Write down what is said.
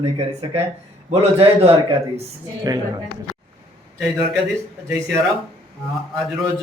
નહીં કરી શકાય. બોલો જય દ્વારકાધીશ. જય દ્વારકાધીશ, જય સિયારામ. આજરોજ.